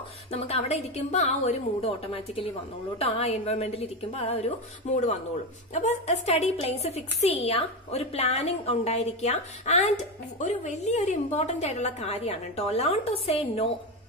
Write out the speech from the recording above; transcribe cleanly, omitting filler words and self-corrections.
നമുക്ക് അവിടെ ഇരിക്കുമ്പോൾ ആ ഒരു മൂഡ് ഓട്ടോമാറ്റിക്കലി വന്നോളൂ കേട്ടോ. ആ എൻവയോൺമെന്റിൽ ഇരിക്കുമ്പോൾ ആ ഒരു മൂഡ് വന്നോളൂ. അപ്പൊ study place fix ചെയ്യുക, ഒരു പ്ലാനിങ് ഉണ്ടായിരിക്കുക. ആൻഡ് ഒരു വലിയൊരു ഇമ്പോർട്ടന്റ് ആയിട്ടുള്ള കാര്യമാണ് കേട്ടോ, learn to say no.